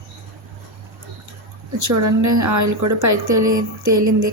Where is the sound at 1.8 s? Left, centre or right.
Right.